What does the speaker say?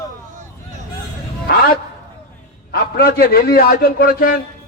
আজ আপনারা যে র্যালি আয়োজন করেছেন,